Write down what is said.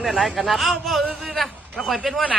ได้หลายก็นับ เอ้า เว้าซื่อๆ นะ ถ้าข่อยเป็นหัวหน้า